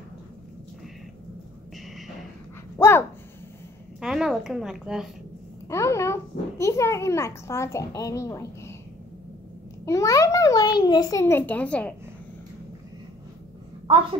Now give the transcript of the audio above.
Whoa! Why am I looking like this? I don't know. These aren't in my closet anyway. And why am I wearing this in the desert? Also,